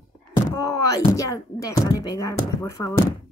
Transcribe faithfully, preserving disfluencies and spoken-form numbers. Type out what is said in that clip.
Ay, ya deja de pegarme, por favor.